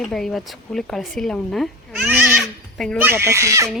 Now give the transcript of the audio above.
ಇವತ್ತು ಸ್ಕೂಲಿಗೆ ಕಳಿಸಿಲ್ಲ ಅವನ್ನ. ನಾನು ಬೆಂಗ್ಳೂರಿಗೆ ವಾಪಸ್ ಹೊಂಟೇನಿ.